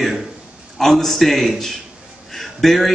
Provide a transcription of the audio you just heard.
Here on the stage, Barry.